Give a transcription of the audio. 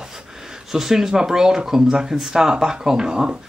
So as soon as my broader comes, I can start back on that.